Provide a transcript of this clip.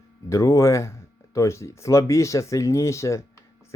Друге, тобто слабіше, сильніше.